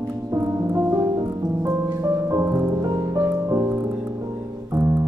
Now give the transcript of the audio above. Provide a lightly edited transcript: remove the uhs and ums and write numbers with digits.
(no speech)